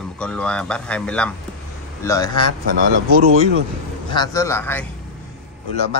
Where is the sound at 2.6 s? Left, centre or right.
Right.